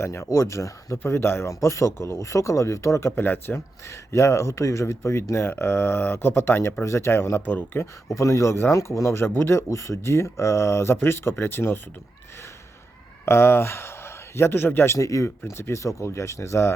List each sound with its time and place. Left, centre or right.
0.0 s speech: left
3.1 s speech: left
3.8 s speech: left
8.0 s speech: left
13.2 s speech: left
14.9 s speech: left